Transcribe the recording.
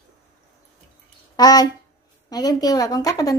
Rồi, mẹ kêu là con cắt ở trên.